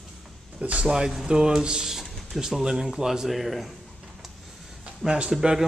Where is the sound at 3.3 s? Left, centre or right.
Centre.